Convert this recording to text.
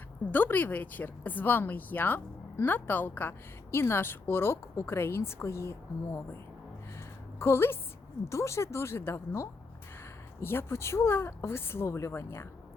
Добрий вечір! З вами я, Наталка, і наш урок української мови. Колись дуже-дуже давно я почула висловлювання.